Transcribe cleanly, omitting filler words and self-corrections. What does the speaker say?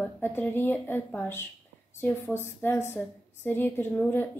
Atraria a paz. Se eu fosse dança, seria ternura.